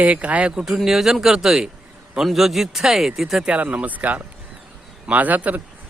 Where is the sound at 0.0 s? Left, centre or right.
Right.